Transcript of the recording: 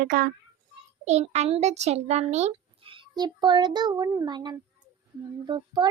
முருகா. என் அன்பு செல்வமே, இப்பொழுது உன் மனம் முன்பு போல்.